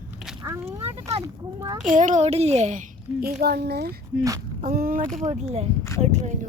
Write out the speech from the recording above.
അങ്ങോട്ട് കളിക്കുമ്പോ ഈ റോഡില്ലേ, ഈ കാണുന്ന അങ്ങോട്ട് പോയിട്ടില്ലേ ഒരു ട്രെയിൻ.